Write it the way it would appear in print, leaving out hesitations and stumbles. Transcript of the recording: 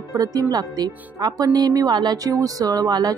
अप्रतिम लागते. आपण नेहमी वालाची उसळ, वालाची.